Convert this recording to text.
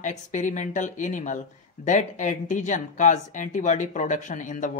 Experimental animal, that antigen cause antibody production in the.